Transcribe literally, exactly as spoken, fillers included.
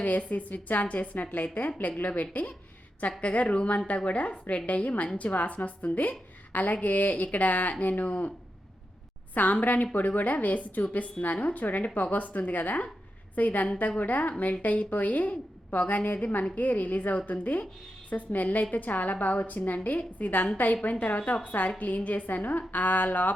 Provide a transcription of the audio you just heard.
వేసి switch on చేసినట్లయితే ప్లగ్లో పెట్టి చక్కగా రూమ్ అంతా కూడా స్ప్రెడ్ అయ్యి మంచి వాసన వస్తుంది. అలాగే ఇక్కడ నేను సాంబ్రాణి పొడి కూడా వేసి చూపిస్తున్నాను. చూడండి, పొగ వస్తుంది కదా. సో ఇదంతా కూడా మెల్ట్ అయిపోయి పొగ అనేది మనకి రిలీజ్ అవుతుంది. సో స్మెల్ అయితే చాలా బాగా వచ్చిందండి. ఇదంతా అయిపోయిన తర్వాత ఒకసారి క్లీన్ చేశాను. ఆ లోపల.